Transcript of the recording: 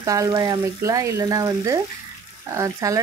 கால்வாய் அமைக்கலாம், இல்லைன்னா வந்து.